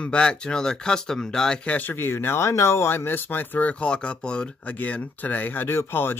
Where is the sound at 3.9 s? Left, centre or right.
Centre; by 5.6 s left.